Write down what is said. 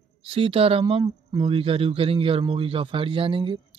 Sita Ramam movie का review करेंगे और मूवी का फैक्ट जानेंगे।